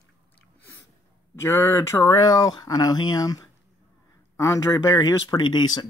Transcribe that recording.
Jared Terrell, I know him. Andre Berry, he was pretty decent.